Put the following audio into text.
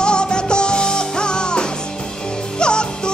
Me tocas con tu